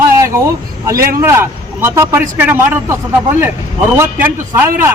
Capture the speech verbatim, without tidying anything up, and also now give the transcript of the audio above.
ಆಯೋಗವು ಅಲ್ಲಿ ಏನಂದ್ರೆ ಮತ ಪರಿಷ್ಕರಣೆ ಮಾಡಿದಂಥ ಸಂದರ್ಭದಲ್ಲಿ ಅರವತ್ತೆಂಟು ಸಾವಿರ.